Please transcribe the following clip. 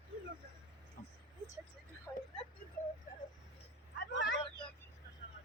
তুলনা। হয় না তুলনা।